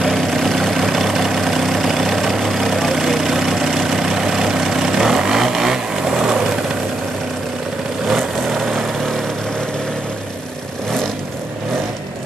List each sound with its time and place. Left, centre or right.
0.0 s vehicle: centre
8.1 s vehicle: centre